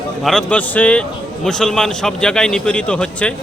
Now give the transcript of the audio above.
ভারতবর্ষে মুসলমান সব জায়গায় নিপীড়িত হচ্ছে।